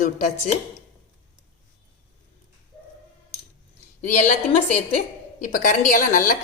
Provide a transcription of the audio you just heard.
விட்டாச்சு. இது எல்லாத்தையுமே சேர்த்து இப்போ கரண்டியால் நல்லா.